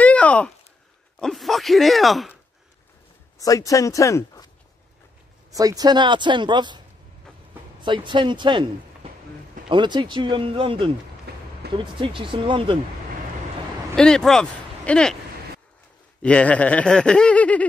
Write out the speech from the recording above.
Here. I'm fucking here. Say 10-10. Say 10 out of 10, bruv. Say 10-10. I'm going to teach you London. Do you want me to teach you some London? In it, bruv. In it. Yeah.